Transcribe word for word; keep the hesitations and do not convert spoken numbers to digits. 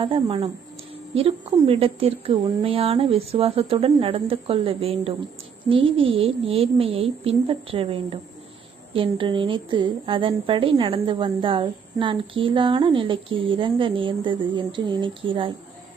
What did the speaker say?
மனம். இருக்கும் இடத்திற்கு உண்மையான விசுவாசத்துடன் நடந்து கொள்ள வேண்டும், நீதியை நேர்மையை பின்பற்ற வேண்டும் என்று நினைத்து அதன்படி நடந்து வந்தால் நான் கீழான நிலைக்கு இறங்க நேர்ந்தது என்று நினைக்கிறாய்.